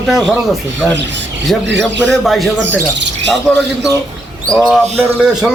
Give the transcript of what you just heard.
টাকা খরচ আছে, হিসাব টিসাব করে 22,000 টাকা। তারপরে কিন্তু আপনার হলো 16।